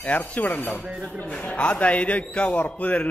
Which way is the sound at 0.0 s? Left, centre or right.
Left.